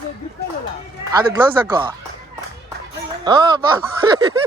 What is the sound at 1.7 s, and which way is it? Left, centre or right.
Speech, centre.